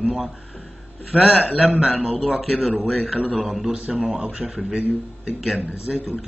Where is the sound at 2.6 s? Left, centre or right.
Centre.